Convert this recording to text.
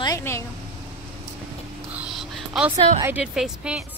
Lightning. Also, I did face paint.